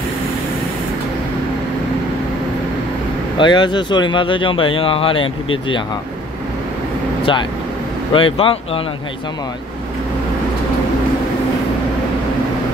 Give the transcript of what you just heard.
2144508这将北京花莲 PP 之阳哈，在瑞芳让人开上门。